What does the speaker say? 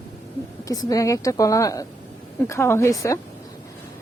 কিছুদিন আগে একটা কলা খাওয়া হয়েছে।